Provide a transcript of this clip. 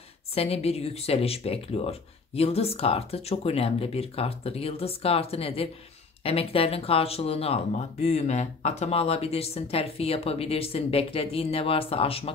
Seni bir yükseliş bekliyor. Yıldız kartı çok önemli bir karttır. Yıldız kartı nedir? Emeklerinin karşılığını alma, büyüme, atama alabilirsin, terfi yapabilirsin, beklediğin ne varsa aşmak.